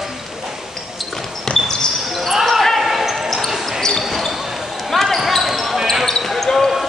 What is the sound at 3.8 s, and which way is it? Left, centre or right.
Basketball bounce, centre.